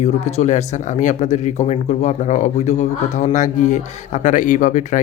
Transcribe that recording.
ইউরোপে চলে আসছেন, আমি আপনাদের রিকমেন্ড করব আপনারা অবৈধভাবে কোথাও না গিয়ে আপনারা এইভাবে ট্রাই।